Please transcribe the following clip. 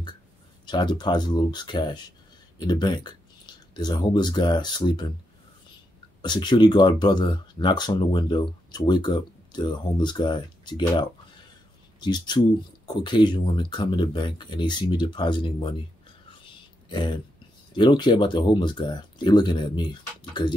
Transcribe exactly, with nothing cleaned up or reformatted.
Try to deposit a little cash in the bank. There's a homeless guy sleeping. A security guard brother knocks on the window to wake up the homeless guy to get out. These two Caucasian women come in the bank and they see me depositing money. And they don't care about the homeless guy. They're looking at me because